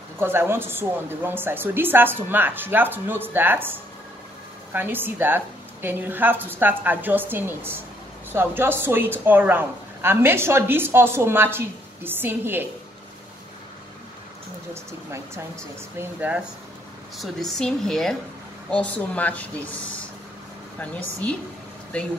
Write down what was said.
Because I want to sew on the wrong side. So this has to match. You have to note that. Can you see that? Then you have to start adjusting it. So I'll just sew it all round and make sure this also matches the seam here. Let me just take my time to explain that. So the seam here also match this. Can you see? Then you